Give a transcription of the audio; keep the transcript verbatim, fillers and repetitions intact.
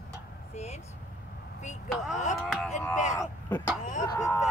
Cinch. Feet go up and back. Up and back.